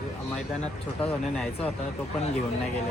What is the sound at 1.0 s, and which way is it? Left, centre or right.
Speech, centre.